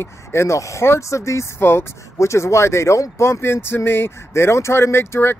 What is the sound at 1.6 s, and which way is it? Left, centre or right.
Speech, left.